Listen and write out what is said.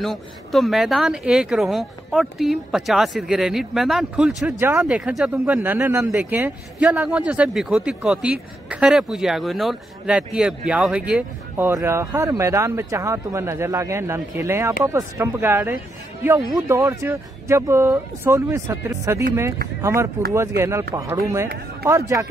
तो मैदान एक रहो और टीम 50 इर्द रहनी। मैदान ठुल छ, जहाँ देखन चा तुमका नन नन देखें या लागो जैसे बिखोती कौती खरे पूजे आगो नोल रहती है ब्याह हो गए। और हर मैदान में चाह तुम्हें नजर लागे नन खेले हैं आप स्टंप गाड़े। या वो दौर च जब 16वीं 17वीं सदी में हमारे पूर्वज गए नल पहाड़ों में और जाके।